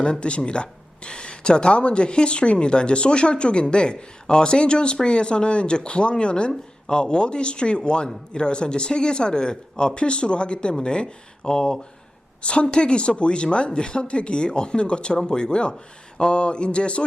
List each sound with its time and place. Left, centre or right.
0.0 s a woman's voice: left